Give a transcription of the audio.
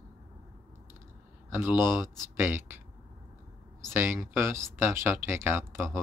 And the Lord spake, saying, First thou shalt take out the